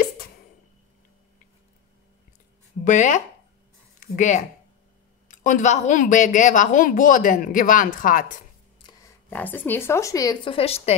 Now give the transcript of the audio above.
Ist B, G. Und warum BG, warum Boden gewandt hat? Das ist nicht so schwierig zu verstehen.